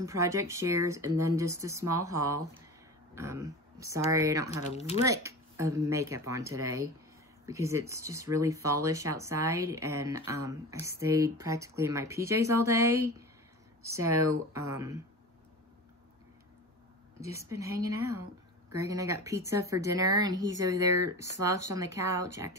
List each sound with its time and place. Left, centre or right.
0.0 s speech: centre
4.6 s speech: left
5.0 s speech: centre
17.2 s speech: centre